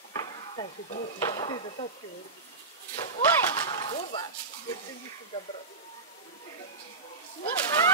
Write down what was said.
Тащит, ты затаскивай. Ой! Оба! Иди сюда, брат.